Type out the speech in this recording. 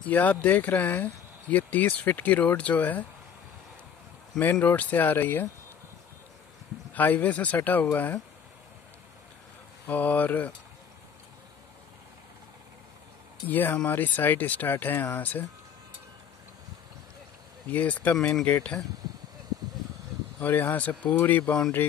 ये आप देख रहे हैं, ये 30 फीट की रोड जो है मेन रोड से आ रही है, हाईवे से सटा हुआ है। और ये हमारी साइट स्टार्ट है यहाँ से। ये इसका मेन गेट है और यहाँ से पूरी बाउंड्री।